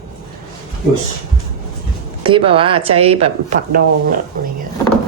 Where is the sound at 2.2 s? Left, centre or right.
Centre.